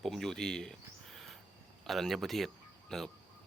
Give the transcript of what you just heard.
ผมอยู่ที่ อรัญญประเทศนะครับ